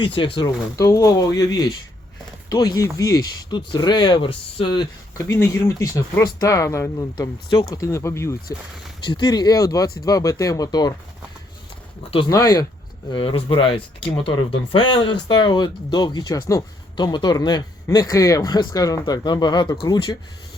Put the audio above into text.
Дивіться, як зроблено. То Ловол є вещь. То є вещь. Тут реверс, кабіна герметична, проста, ну, там стекла не поб'ються. 4L22BT мотор. Хто знає, розбирається. Такі мотори в Донфенгах ставили довгий час. Ну, то мотор не КМ, скажімо так, набагато круче.